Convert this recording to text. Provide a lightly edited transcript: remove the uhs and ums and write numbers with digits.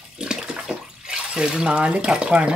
So ഇത് 4 കപ്പാണ്.